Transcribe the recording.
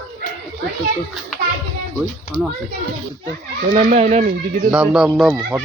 Oi, ono ase. Nam, nam, nam.